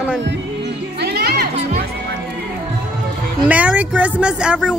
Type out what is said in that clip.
Merry Christmas, everyone!